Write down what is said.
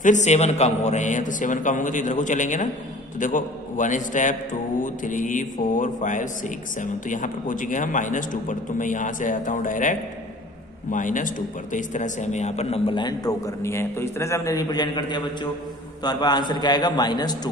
फिर 7 कम हो रहे हैं, तो 7 कम होंगे तो इधर को चलेंगे ना, तो देखो 1 स्टेप 2 3 4 5 6 7, तो यहाँ पर पहुंचेंगे हम -2 पर। तो मैं यहाँ से आता हूँ डायरेक्ट -2 पर। तो इस तरह से हमें यहाँ पर number line draw करनी है। तो इस तरह से हमने रिप्रेजेंट कर दिया बच्चों। तो हमारे पास आंसर क्या आएगा, -2।